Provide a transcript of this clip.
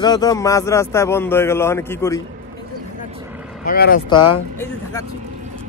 তো মাঝ রাস্তায় বন্ধ হয়ে গেল, ওখানে কি করি? ফাঁকা রাস্তা। এই যে ঝাঁকাচ্ছি।